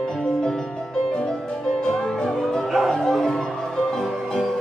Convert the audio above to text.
(no speech)